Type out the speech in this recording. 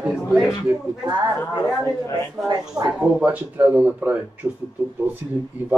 Избереш някой. Какво обаче трябва да направи? Чувството да усили и.